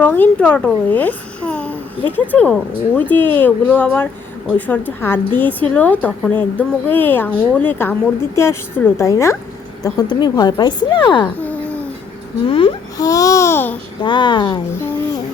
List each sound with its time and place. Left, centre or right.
0.0 s a child's voice: centre
12.5 s a child's voice: centre